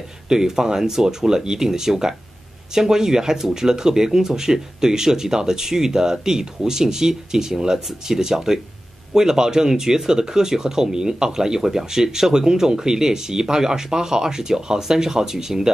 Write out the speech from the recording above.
对方案做出了一定的修改。相关议员还组织了特别工作室，对涉及到的区域的地图信息进行了仔细的校对。为了保证决策的科学和透明，奥克兰议会表示，社会公众可以列席8月28号、29号、30号举行的。